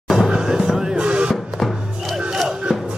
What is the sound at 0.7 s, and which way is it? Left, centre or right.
Music, centre.